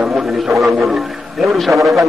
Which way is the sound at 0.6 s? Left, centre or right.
Centre.